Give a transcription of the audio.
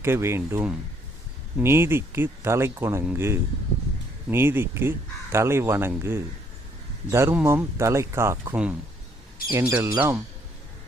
வேண்டும், நீதிக்கு தலை குணங்கு, நீதிக்கு தலை வணங்கு, தர்மம் தலை காக்கும் என்றெல்லாம்.